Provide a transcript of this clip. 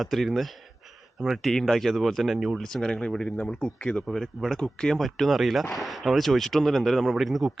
രാത്രി ഇരുന്ന് നമ്മൾ ടീ ഉണ്ടാക്കി, അതുപോലെ തന്നെ ന്യൂഡിൽസും കാര്യങ്ങളും ഇവിടെ ഇരുന്ന് നമ്മൾ കുക്ക് ചെയ്തു. അപ്പോൾ ഇവിടെ കുക്ക് ചെയ്യാൻ പറ്റുമെന്ന് അറിയില്ല, നമ്മൾ ചോദിച്ചിട്ടൊന്നുമില്ല. എന്തായാലും നമ്മൾ ഇവിടെ ഇരുന്ന് കുക്ക്.